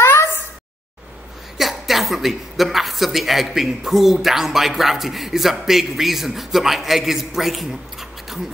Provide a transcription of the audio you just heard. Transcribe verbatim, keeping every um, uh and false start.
Yeah, definitely. The mass of the egg being pulled down by gravity is a big reason that my egg is breaking. I don't